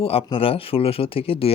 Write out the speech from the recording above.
আপনারা 1600 থেকে 2।